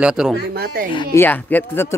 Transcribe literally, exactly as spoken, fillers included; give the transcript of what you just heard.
Lewat turun. Mateng. Iya, kita.